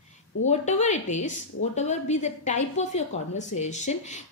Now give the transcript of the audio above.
Whatever it is, whatever be the type of your conversation,